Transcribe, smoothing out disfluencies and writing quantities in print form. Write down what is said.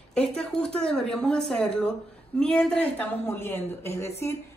Este ajuste deberíamos hacerlo mientras estamos moliendo, es decir,